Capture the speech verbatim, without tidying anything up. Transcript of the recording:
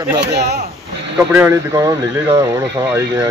कपड़े वाली दुकान निकली ता हून असां आई गए।